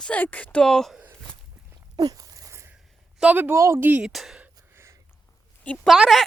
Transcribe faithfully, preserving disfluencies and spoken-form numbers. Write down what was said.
Cyk, to... To by było git. I parę.